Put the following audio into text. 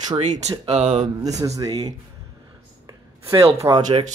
Treat. This is the failed project.